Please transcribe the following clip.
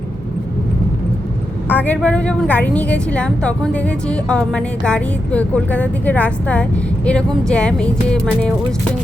আগের বারও যখন গাড়ি নিয়ে গেছিলাম তখন দেখেছি মানে গাড়ি কলকাতার দিকে রাস্তায় এরকম জ্যাম, এই যে মানে ওয়েস্ট বেঙ্গল।